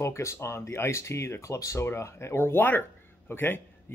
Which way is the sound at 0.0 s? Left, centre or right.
Left.